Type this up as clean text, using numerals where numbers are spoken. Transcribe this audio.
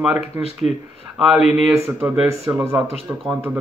Marketinški, ali nije se to desilo zato što kontam da